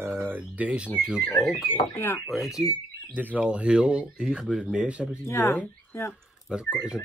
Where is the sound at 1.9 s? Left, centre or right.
Left.